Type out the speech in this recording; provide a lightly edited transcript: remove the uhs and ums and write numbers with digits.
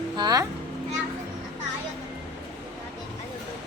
Ha? Kaya na tayo. Natin ano doon.